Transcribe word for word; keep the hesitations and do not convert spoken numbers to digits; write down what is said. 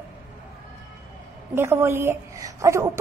देखो बोलिए और जो ऊपर।